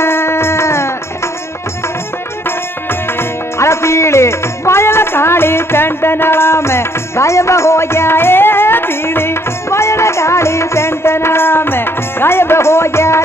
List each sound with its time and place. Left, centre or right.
0.0 s music: left
2.9 s music: left